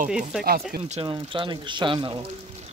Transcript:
Spisak. A, znači novčanik Chanel.